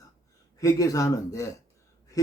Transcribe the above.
회계사 하는데.